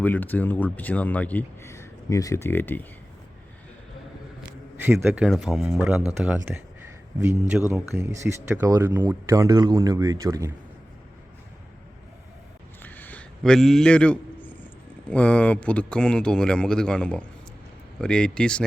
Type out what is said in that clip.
എടുത്ത് നിന്ന് കുളിപ്പിച്ച് നന്നാക്കി മ്യൂസിയത്തിൽ കയറ്റി. ഇതൊക്കെയാണ് പമ്പർ അന്നത്തെ കാലത്തെ. വിഞ്ചൊക്കെ നോക്ക്, ഈ സിസ്റ്റമൊക്കെ അവർ നൂറ്റാണ്ടുകൾക്ക് മുന്നേ ഉപയോഗിച്ച് തുടങ്ങി. വലിയൊരു പുതുക്കമൊന്നും തോന്നില്ല നമുക്കിത് കാണുമ്പോൾ. ഒരു 80s.